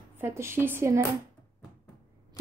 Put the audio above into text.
Fettes Schießchen, ne?